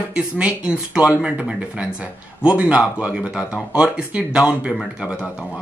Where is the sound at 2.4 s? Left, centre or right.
Centre.